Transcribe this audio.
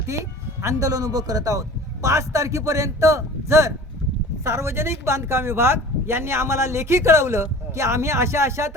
आंदोलन उभं करत आहोत. 5 तारखेपर्यंत जर सार्वजनिक बांधकाम विभाग यांनी आम्हाला लेखी कळवलं की आम्ही अशा अशा.